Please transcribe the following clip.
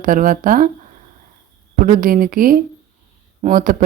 తర్వాత ఇప్పుడు దీనికి మూత.